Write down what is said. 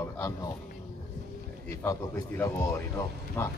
Hanno fatto questi lavori, no? Ma